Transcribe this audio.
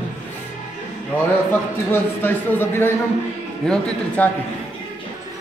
No ale fakt ty vole, tady z toho zabírají jenom ty tricáky.